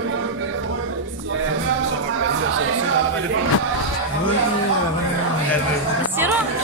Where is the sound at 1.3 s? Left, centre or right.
Right.